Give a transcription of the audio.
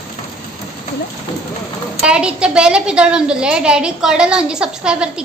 Daddy ಇತ್ತ ಬೇಲೆ ಪಿದಳೊಂದುಲ್ಲೆ daddy ಕೊಡಲ ಒಂಜಿ ಸಬ್ಸ್ಕ್ರೈಬರ್.